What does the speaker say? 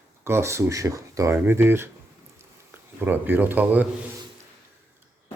Qaz, su, işıq daimidir. Bura bir otağı.